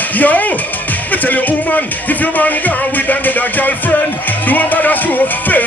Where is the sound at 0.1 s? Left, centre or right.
Left.